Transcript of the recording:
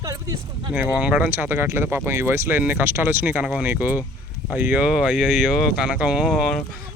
నీకు వంగడం చేతకాట్లేదు పాపం. ఈ వయసులో ఎన్ని కష్టాలు వచ్చినాయి కనకం నీకు. అయ్యో అయ్యయ్యో కనకము.